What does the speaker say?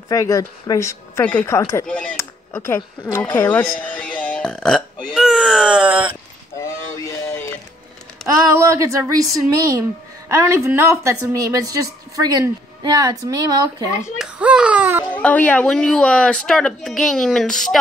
Very good. Very, very good content. Okay, let's... Oh, look, it's a recent meme. I don't even know if that's a meme. It's just friggin'... Yeah, it's a meme, okay. Oh, yeah, when you start up the game and stuff.